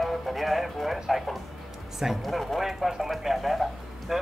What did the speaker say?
जरिया है वो है साइकोलॉजी। अगर वो एक बार समझ में आ गया ना तो।